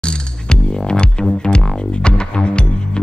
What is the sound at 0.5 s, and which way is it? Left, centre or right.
Music, left.